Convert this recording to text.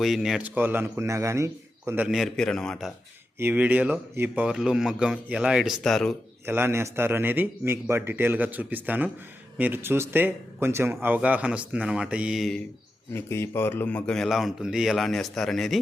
పోయి నేర్చుకోవాలనుకున్నా కానీ కొందరు నేర్పిరనమాట. ఈ వీడియోలో ఈ పవర్లూమ్ మగ్గం ఎలా ఇడుస్తారు, ఎలా నేస్తారు అనేది మీకు బాగా డీటెయిల్గా చూపిస్తాను. మీరు చూస్తే కొంచెం అవగాహన వస్తుందన్నమాట. మీకు ఈ పవర్లూమ్ మగ్గం ఎలా ఉంటుంది, ఎలా నేస్తారు అనేది.